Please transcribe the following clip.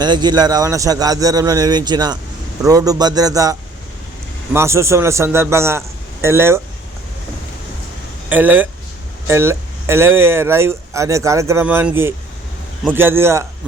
మెదక్ జిల్లా రవాణా శాఖ ఆధ్వర్యంలో నిర్వహించిన రోడ్డు భద్రత మాసోత్సవాల సందర్భంగా ఎలైవ్ రైవ్ అనే కార్యక్రమానికి ముఖ్య అతిథిగా.